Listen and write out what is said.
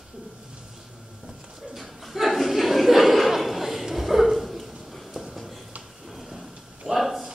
What?